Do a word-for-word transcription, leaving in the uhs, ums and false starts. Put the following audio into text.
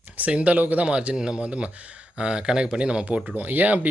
So இந்த அளவுக்கு தான் மார்ஜின் நம்ம வந்து கணக்கு பண்ணி நம்ம போட்டுடுவோம். ஏன் அப்படி?